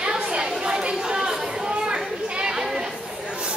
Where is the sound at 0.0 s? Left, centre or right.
Right.